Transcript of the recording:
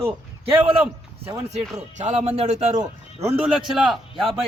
కేవలం 7 సీటరు. చాలా మంది అడుగుతారు 2,50.